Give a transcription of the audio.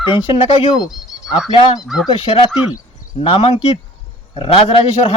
Tension नका घेऊ. आपल्या भोकर शहरातील नामांकित राजराजेश्वर.